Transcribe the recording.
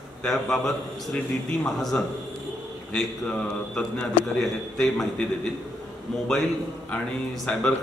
त्याबाबत Shri DT Mahajan हे एक तज्ज्ञ अधिकारी आहेत, ते माहिती देतील. मोबाईल आणि सायबर.